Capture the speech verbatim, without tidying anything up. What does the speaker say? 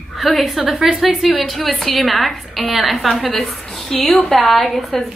Okay, so the first place we went to was T J Maxx, and I found her this cute bag. It says